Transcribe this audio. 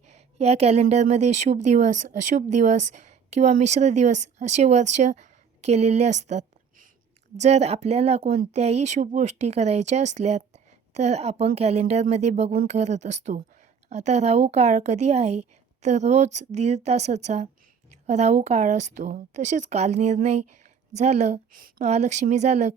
या कॅलेंडरमध्ये शुभ दिवस, अशुभ दिवस किंवा मिश्र दिवस असे वर्ष केलेले असतात. जर आपल्याला कोणत्याही शुभ गोष्टी करायच्या असल्यात तर आपण कॅलेंडरमध्ये बघून करत असतो. आता राहू काळ कधी आहे तर रोज 1.5 तासाचा राहू काळ असतो. तसेच कालनिर्णय झालं, महालक्ष्मी झालं.